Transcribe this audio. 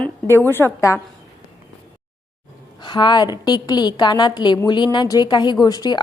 देऊ शकता. हार, टिकली, कानातले, मुलींना जे काही गोष्टी.